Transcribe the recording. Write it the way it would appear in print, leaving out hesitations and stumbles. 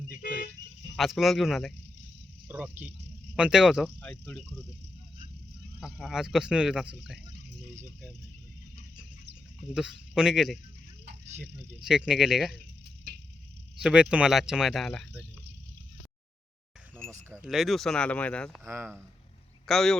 संदीप परेट. आज कोणाला घेऊन आलाय? रॉकी. कोणत्या गावचं? आयतोडी खुर्द. आज कसं नियोजन असेल काय? नियोजन काय माहिती. कोणी केले? शेटणी केले. शेटने केले का? शुभेच्छा तुम्हाला आजच्या मैदानाला. धन्यवाद. नमस्कार. लय दिवसानं आलं मैदानात. हां. का हो?